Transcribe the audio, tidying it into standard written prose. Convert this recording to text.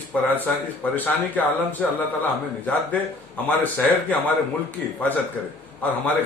इस परेशानी के आलम से अल्लाह ताला हमें निजात दे, हमारे शहर की, हमारे मुल्क की हिफाजत करे और हमारे।